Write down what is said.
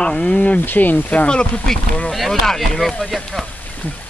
Non c'entra. Fallo più piccolo, no? Lo tagli, no?